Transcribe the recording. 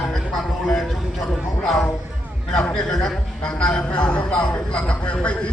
และมาดูแลชุมชนของเรานะครับนี่เลยครับนายอำเภอของเราหรือปลัดอำเภอไม่ทิ้ง